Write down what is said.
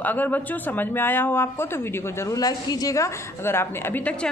अगर बच्चों समझ में आया हो आपको तो वीडियो को ज़रूर लाइक कीजिएगा। अगर आपने अभी तक चैनल